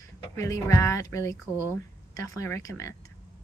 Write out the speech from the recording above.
Really rad, really cool. Definitely recommend.